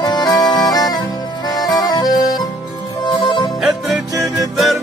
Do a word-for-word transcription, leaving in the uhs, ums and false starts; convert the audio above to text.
É triste viver.